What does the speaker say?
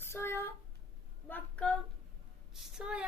Soya bakkal Soya.